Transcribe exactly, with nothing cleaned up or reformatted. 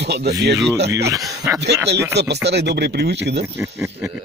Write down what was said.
Да, я Вижу, вижу. Опять на лицо по старой доброй привычке, да?